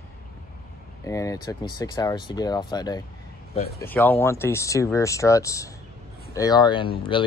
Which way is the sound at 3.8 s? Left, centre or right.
Centre.